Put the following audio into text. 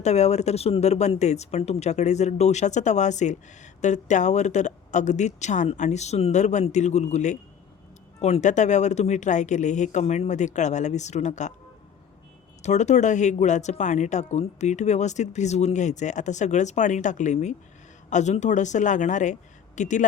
तव्यावर तर सुंदर बनतेच, पण तुमच्याकडे जर डोशाचा तवा असेल तर त्यावर तर अगदीच छान आणि सुंदर बनतील गुलगुले. कोणत्या तव्यावर तुम्ही ट्राय केले हे कमेंटमध्ये कळवायला विसरू नका. थोडं थोडं हे गुळाचं पाणी टाकून पीठ व्यवस्थित भिजवून घ्यायचं आहे. आता सगळंच पाणी टाकले मी, अजून थोडंसं लागणार आहे. किती?